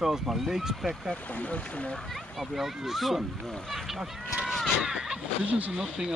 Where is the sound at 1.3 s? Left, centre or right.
Left.